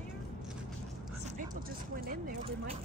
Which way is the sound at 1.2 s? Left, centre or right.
Right.